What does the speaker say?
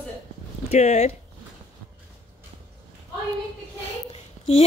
Good. Oh, you make the cake? Yeah.